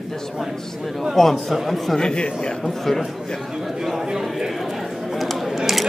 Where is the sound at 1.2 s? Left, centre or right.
Centre.